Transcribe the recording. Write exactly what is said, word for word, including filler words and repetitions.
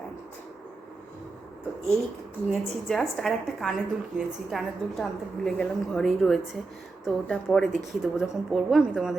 তো এই কিনেছি জাস্ট। আর একটা কানের দুল কিনেছি, কানের দুলটা আনতে ভুলে গেলাম, ঘরেই রয়েছে, তো ওটা পরে দেখিয়ে দেবো যখন পরবো আমি তোমাদের।